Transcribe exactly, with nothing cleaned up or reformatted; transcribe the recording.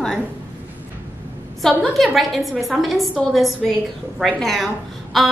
On. So we're gonna get right into it. So I'm gonna install this wig right now. Um,